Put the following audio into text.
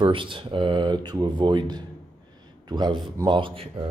First, to avoid to have Mark